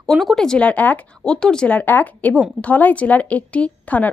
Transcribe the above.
ঊনকোটি জেলার 1, উত্তর জেলার 1 এবং ধলাই জেলার একটি থানার।